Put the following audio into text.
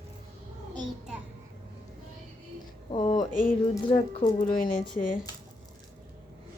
এইটা। ও, এই রুদ্রাক্ষগুলো এনেছে।